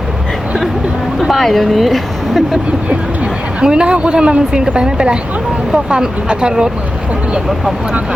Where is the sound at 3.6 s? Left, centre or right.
Right.